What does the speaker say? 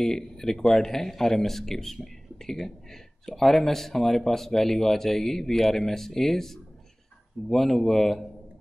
Required है RMS की उसमें, ठीक है। तो RMS हमारे पास वैल्यू आ जाएगी, VRMS is 1 over